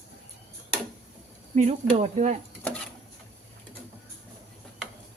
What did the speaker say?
มีลูกโดดด้วย